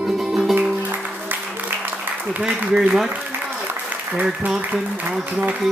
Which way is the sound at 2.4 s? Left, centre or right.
Centre.